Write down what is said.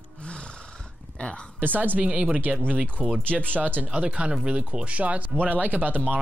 Besides being able to get really cool jib shots and other kind of really cool shots, what I like about the mono